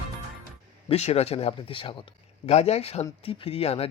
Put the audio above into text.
বিশ্বের রচনায় আপনাদের স্বাগত। গাজায় শান্তি ফিরিয়ে আনার